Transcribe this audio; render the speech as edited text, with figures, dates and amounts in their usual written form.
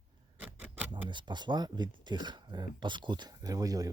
Вона не спасла від тих паскуд живодьорів.